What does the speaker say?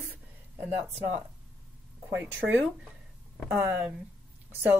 And that's not quite true. So